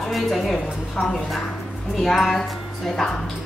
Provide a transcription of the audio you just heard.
終於整完碗湯圓啦，咁而家洗膽。